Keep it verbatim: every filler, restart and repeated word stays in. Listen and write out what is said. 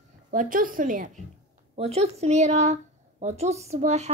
وتثمر وتثمر وتصبح.